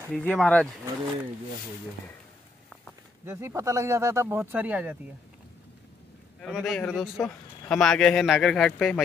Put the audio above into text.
लीजिए महाराज। अरे जय हो जय हो। जैसे ही पता लग जाता है तब बहुत सारी आ जाती है। नर्मदे हर दोस्तों, हम आ गए हैं नागर घाट पे।